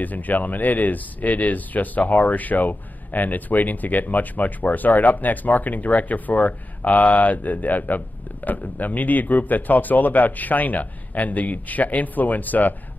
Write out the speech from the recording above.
And gentlemen, it is just a horror show, and it's waiting to get much, much worse. All right, up next, marketing director for a media group that talks all about China and the influence.